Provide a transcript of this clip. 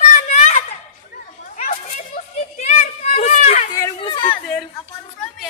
Nada! É o três mosquiteiros, caralho! Mosquiteiro, mosquiteiro.